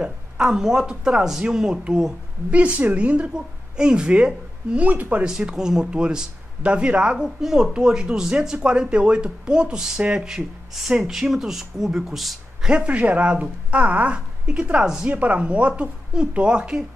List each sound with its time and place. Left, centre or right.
0.0 s speech: centre
2.6 s a woman's voice: right
4.8 s a woman's voice: right
5.2 s speech: centre
12.6 s a woman's voice: centre